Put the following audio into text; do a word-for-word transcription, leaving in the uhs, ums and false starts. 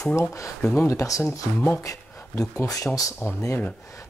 Affolant le nombre de personnes qui manquent de confiance en elles.